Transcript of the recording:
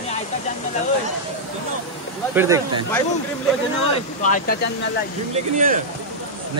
फिर देखते हैं।